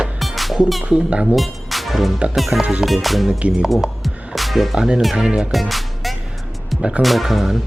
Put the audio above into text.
코르크 나무 그런 딱딱한 재질의 그런 느낌이고, 옆 안에는 당연히 약간 말캉말캉한.